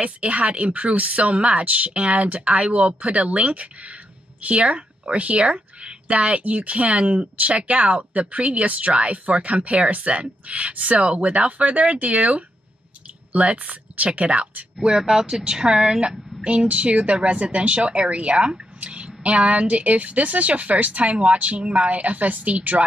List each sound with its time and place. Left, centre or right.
0.0 s a woman's voice: right
14.8 s speech: centre
15.4 s a woman's voice: right
16.4 s a woman's voice: right